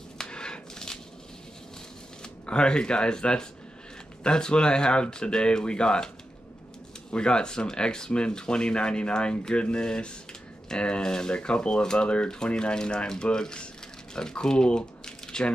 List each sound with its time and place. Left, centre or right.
0.2 s a sound: left
2.4 s speech: left
7.1 s speech: left